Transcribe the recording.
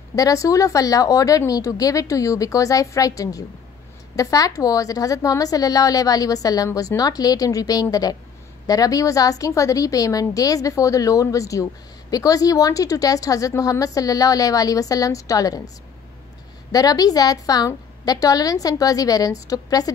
The Rasul of Allah ordered me to give it to you because I frightened you. The fact was that Hazrat Muhammad sallallahu alaihi wasallam was not late in repaying the debt. The Rabbi was asking for the repayment days before the loan was due because he wanted to test Hazrat Muhammad sallallahu alaihi wasallam's tolerance. The Rabbi Zaid found that tolerance and perseverance took precedence.